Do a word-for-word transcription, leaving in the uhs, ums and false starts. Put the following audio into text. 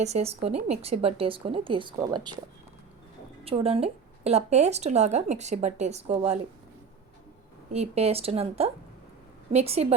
వేసేసుకొని మిక్సీ పట్టేసుకొని తీసుకోవచ్చు. చూడండి, ఇలా పేస్ట్ లాగా మిక్సీ పట్టేసుకోవాలి. ఈ పేస్ట్నంతా మిక్సీ.